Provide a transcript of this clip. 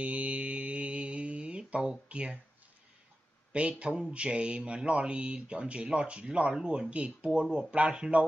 Tau kiag peb thoob ntses mas loj li cov ntses loj tsis loj luaj ncej puab luaj plab hlaub.